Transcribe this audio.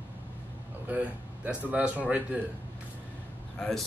Okay, that's the last one right there. All right.